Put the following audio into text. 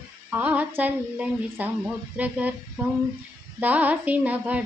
ఆ చల్లని సముద్ర గర్భం దాసిన.